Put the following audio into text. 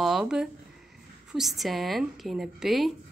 Robe فستان، كاينه B.